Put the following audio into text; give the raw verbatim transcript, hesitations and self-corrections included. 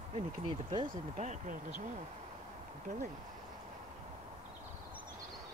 And you can hear the birds in the background as well. Brilliant.